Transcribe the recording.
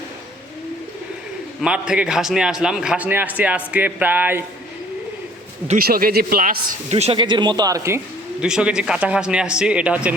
মাঠ থেকে ঘাস নিয়ে আসলাম। ঘাস নিয়ে আসছি আজকে প্রায় 200 কেজি প্লাস, 200 কেজির মতো আর কি, 200 কেজি কাঁচা ঘাস নিয়ে আসছি। এটা হচ্ছে।